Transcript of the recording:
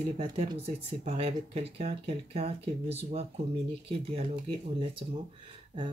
Célibataire, vous êtes séparé avec quelqu'un, quelqu'un qui a besoin de communiquer, dialoguer honnêtement.